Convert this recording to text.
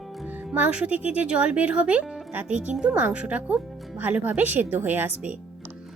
মাংস থেকে যে জল বের হবে তাতেই কিন্তু মাংসটা খুব ভালোভাবে সেদ্ধ হয়ে আসবে।